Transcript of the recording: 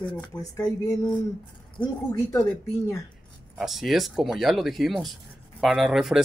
Pero pues cae bien un juguito de piña. Así es, como ya lo dijimos, para refrescar.